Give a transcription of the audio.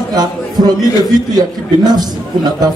From ile vitu ya kibinafsi unatafuta.